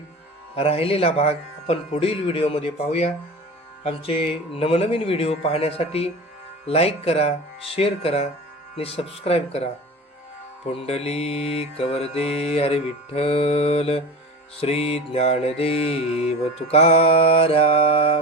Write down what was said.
राहिलेला भाग आपण पुढील व्हिडिओमध्ये पाहूया. आमचे नवनवीन व्हिडिओ पाहण्यासाठी लाईक करा, शेअर करा आणि सबस्क्राईब करा. पुंडलिक वरदे हरी विठ्ठल, श्री ज्ञानदेव तुकाराम.